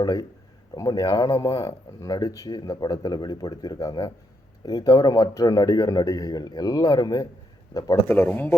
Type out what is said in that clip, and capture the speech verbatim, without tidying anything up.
ரொம்ப ஞானமாக நடித்து இந்த படத்தில் வெளிப்படுத்தியிருக்காங்க. இதை தவிர மற்ற நடிகர் நடிகைகள் எல்லாருமே இந்த படத்தில் ரொம்ப.